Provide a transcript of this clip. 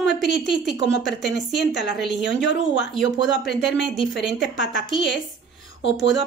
Espiritista y como perteneciente a la religión yoruba, yo puedo aprenderme diferentes pataquíes o puedo